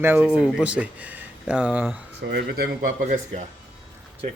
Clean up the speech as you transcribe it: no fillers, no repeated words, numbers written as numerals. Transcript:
Nauubos eh. So every time magpapagas ka, check.